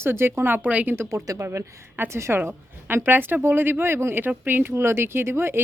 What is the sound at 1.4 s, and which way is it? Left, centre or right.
A woman's voice, right.